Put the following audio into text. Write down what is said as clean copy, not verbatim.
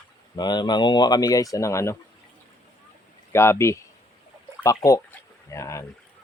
Mangunguha kami guys ng ano, gabi, pako. Yan.